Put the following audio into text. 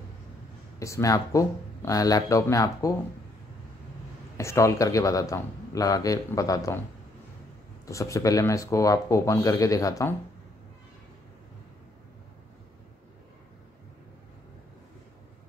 इसमें आपको लैपटॉप में आपको इंस्टॉल करके बताता हूँ, लगा के बताता हूँ। तो सबसे पहले मैं इसको आपको ओपन करके दिखाता हूँ।